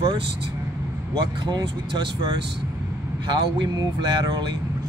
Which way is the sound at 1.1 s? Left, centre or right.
Right.